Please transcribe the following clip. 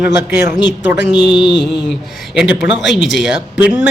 ങ്ങളൊക്കെ ഇറങ്ങി തുടങ്ങി. എന്റെ പിണറായി വിജയ.